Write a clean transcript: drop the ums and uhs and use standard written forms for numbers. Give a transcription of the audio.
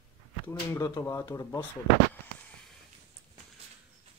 Tuning Rotovator Boss.